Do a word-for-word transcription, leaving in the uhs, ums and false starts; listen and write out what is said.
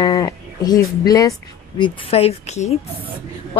Uh, he's blessed with five kids.